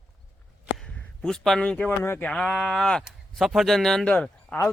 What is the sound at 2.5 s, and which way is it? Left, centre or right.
Speech, centre.